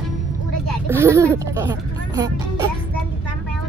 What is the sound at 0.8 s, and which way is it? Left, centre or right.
Speech, centre.